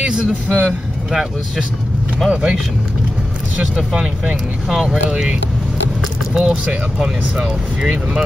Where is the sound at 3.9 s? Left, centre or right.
Centre.